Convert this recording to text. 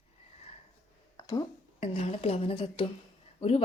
അപ്പോൾ എന്താണ് പ്ലവന തത്വം? ഒരു